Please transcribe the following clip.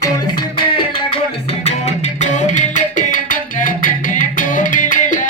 கொலுசு மேல கொலுசு போட்டு கோவிலுக்கு வந்த பெண்ணே, கோவிலில.